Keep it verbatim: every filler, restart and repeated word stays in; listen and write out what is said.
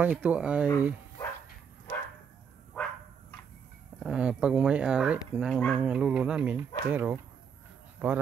Ito ay uh, pagmamayari ng mga lulo namin, pero para